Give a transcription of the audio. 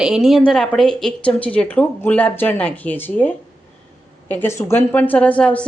એની અંદર આપણે 1 ચમચી જેટલું ગુલાબજળ નાખીએ છીએ, કેમ કે સુગંધ પણ સરસ આવશે.